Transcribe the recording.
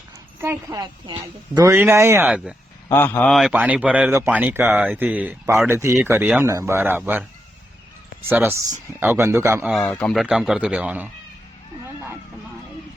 કઈ ખરાબ છે આજે? ધોઈ ના હાથ. હા, એ પાણી ભરાય તો પાણી અહીંથી પાવડેથી એ કરી એમ ને, બરાબર. સરસ, આવું ગંદુ કામ કમ્પ્લીટ કામ કરતું રહેવાનું. હમણાં લાત મારે.